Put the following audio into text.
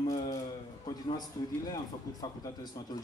Continuat studiile, am făcut facultatea de stomatologie.